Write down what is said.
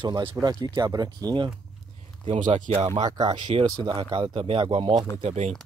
Nós por aqui, que é a branquinha. Temos aqui a macaxeira sendo arrancada também, água morna e também.